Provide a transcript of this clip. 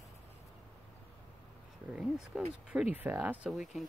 3. This goes pretty fast, so we can